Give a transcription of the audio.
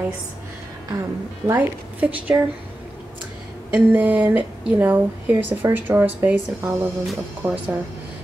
Nice light fixture. And then, you know, here's the first drawer space, and all of them, of course, are